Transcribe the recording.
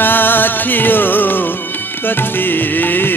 थियो कति।